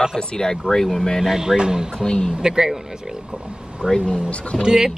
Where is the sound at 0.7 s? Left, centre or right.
Centre.